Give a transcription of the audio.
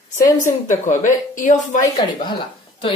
Same ସେମିତି ଦେଖ, ଏବେ ଇ ଅଫ ୱାଇ କାଢିବା, ହେଲା। ତ।